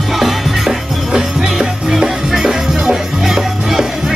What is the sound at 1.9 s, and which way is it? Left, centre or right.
Music, centre.